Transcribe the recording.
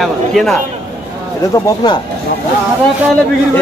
কেনা, এটা তো বকনা।